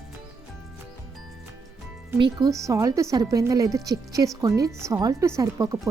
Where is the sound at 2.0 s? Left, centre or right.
Centre.